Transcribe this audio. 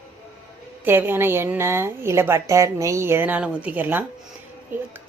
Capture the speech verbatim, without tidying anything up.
தேவையான எண்ணெய் இல்லை பட்டர், நெய் எதனாலும் ஊற்றிக்கிடலாம்.